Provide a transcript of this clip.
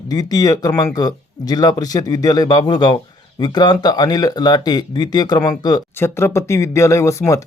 द्वितीय क्रमांक, जिल्हा परिषद विद्यालय बाभुळगाव. विक्रांत अनिल लाटे, द्वितीय क्रमांक, छत्रपती विद्यालय वसमत.